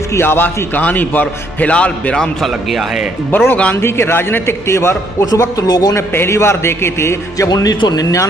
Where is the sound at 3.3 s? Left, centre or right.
Left.